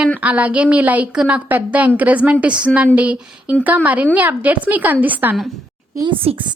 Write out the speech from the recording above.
అలాగే మీ లైక్ నాకు పెద్ద ఎంకరేజ్మెంట్ ఇస్తుందండి. ఇంకా మరిన్ని అప్డేట్స్ మీకు అందిస్తాను. ఈ 6.